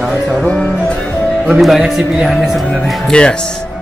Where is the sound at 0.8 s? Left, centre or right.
Centre.